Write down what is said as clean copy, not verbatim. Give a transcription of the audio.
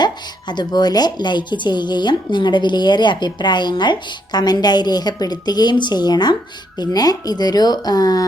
അതുപോലെ ലൈക്ക് ചെയ്യുകയും നിങ്ങളുടെ വിലയേറിയ അഭിപ്രായങ്ങൾ കമൻറ്റായി രേഖപ്പെടുത്തുകയും ചെയ്യണം. പിന്നെ ഇതൊരു